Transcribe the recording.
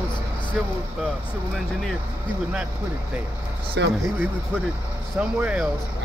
Civil engineer, he would not put it there. Simple. He would put it somewhere else.